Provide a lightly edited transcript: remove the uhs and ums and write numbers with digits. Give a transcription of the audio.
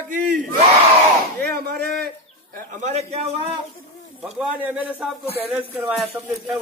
की। ये हमारे क्या हुआ, भगवान एमएलए साहब को बैलेंस करवाया सबने।